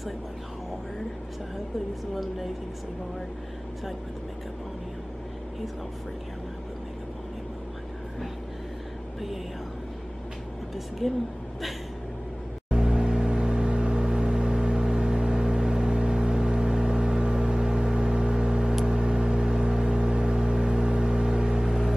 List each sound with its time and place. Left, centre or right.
11.0 s a woman's voice: centre
12.7 s vehicle: right
18.3 s a sound: right
18.9 s vehicle: right